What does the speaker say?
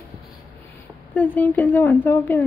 这声音变声完之后变得。